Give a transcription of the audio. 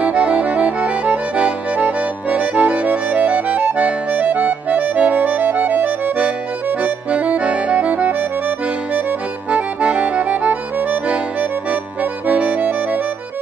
(no speech)